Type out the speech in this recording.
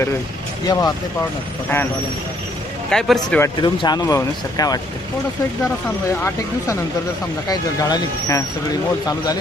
या भावात नाही पावणार. हा ना. काय परिस्थिती वाटते तुमच्या अनुभवानुसार, काय वाटतं? थोडंसं एक जरा समजा 8 एक दिवसानंतर जर समजा काही जर ढळाली, सगळी मोल चालू झाली.